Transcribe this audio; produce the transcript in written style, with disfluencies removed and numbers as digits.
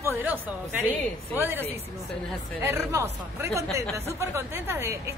Poderoso, Cari. Sí, poderosísimo. Sí, suena hermoso, re contenta, súper contenta de